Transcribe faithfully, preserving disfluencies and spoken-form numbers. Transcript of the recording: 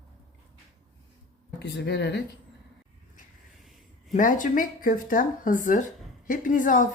Yüzü vererek. Mercimek köftem hazır. Hepinize afiyet.